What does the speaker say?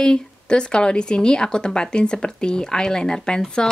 Terus kalau di sini aku tempatin seperti eyeliner pencil.